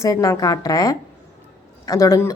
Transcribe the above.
Side நான் காட்டுறேன். அதோட.